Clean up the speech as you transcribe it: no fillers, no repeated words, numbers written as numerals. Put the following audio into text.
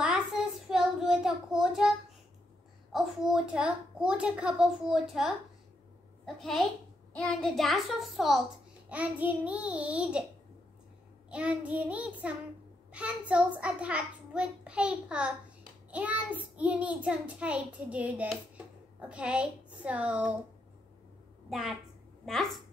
Glasses filled with a quarter of water, quarter cup of water, okay, and a dash of salt, and you need some pencils attached with paper, and you need some tape to do this. Okay, so that's.